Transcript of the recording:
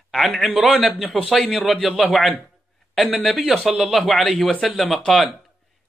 عن عمران بن حصين رضي الله عنه أن النبي صلى الله عليه وسلم قال: